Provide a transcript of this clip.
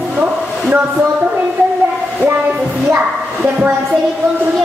Nosotros entender la necesidad de poder seguir construyendo.